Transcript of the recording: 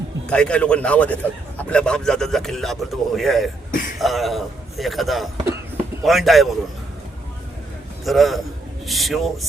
काही काही लोक नावं देतात, आपल्या बाप जाताचा किल्ला, आपण तो हे आहे, एखादा पॉईंट आहे म्हणून. तर शिव.